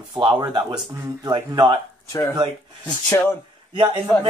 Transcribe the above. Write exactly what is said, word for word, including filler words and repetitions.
Flower that was like not Sure. like Just chilling. Yeah, in the